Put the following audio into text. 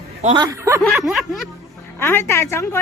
อ๋อ เอาให้ถ่ายสองคน